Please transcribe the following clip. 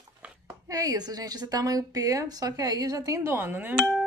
É isso, gente. Esse tamanho P, só que aí já tem dono, né?